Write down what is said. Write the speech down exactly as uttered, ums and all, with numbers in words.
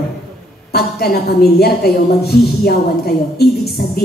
Pagka napamilyar kayo, maghihiyawan kayo. Ibig sabihin,